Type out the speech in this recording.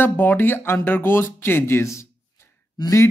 The body undergoes changes.